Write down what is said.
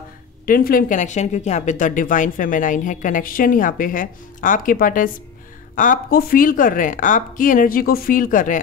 Twin flame connection, क्योंकि यहाँ पे the divine feminine है, कनेक्शन यहाँ पे है। आपके पार्टनर्स आपको फील कर रहे हैं, आपकी एनर्जी को फील कर रहे हैं।